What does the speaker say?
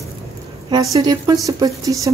Rasa dia pun seperti.